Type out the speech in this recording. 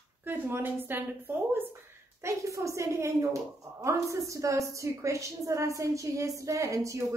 Good morning, Standard 4s. Thank you for sending in your answers to those two questions that I sent you yesterday and to your